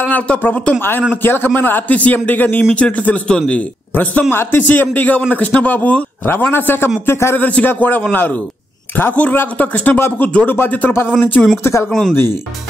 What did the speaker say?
కారణాలతో ప్రభుత్వం ఆయనను కీలకమైన ఆర్టీసీ ఎండీగా నియమించినట్లు తెలుస్తోంది. ప్రస్తుతం ఆర్టీసీ ఎండీగా ఉన్న కృష్ణబాబు రవాణా శాఖ ముఖ్య కార్యదర్శిగా కూడా ఉన్నారు. ఠాకూర్ రాకతో కృష్ణబాబుకు జోడు బాధ్యతల పదవి నుంచి విముక్తి కలగనుంది.